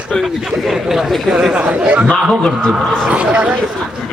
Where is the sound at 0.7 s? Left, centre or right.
Centre.